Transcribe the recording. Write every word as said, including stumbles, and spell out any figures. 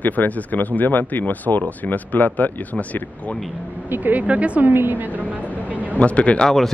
La diferencia es que no es un diamante y no es oro, sino es plata y es una circonia. Y cre- creo que es un milímetro más pequeño. Más pequeño. Ah, bueno, sí.